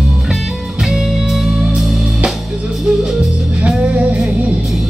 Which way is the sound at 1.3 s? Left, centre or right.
Centre.